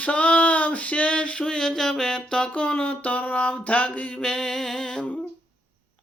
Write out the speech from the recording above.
সব শেষ হয়ে যাবে, তখনও তোর রব থাকবেন।